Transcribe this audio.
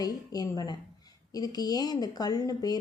என்பன. இதுக்கு ஏன் இந்த கல்னு பேர்?